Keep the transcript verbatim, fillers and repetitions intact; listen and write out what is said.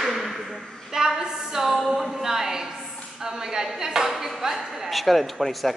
That was so nice. Oh my god, you guys all kicked butt today. She got it in twenty seconds.